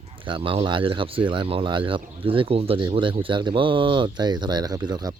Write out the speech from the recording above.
ก็เหมาหลายอยู่นะครับซื้อหลายเหมาหลายอยู่ครับอยู่ในกลุ่มตอนนี้ผู้ใดหูจักได้บ่ได้เท่าไหร่นะครับพี่น้องครับ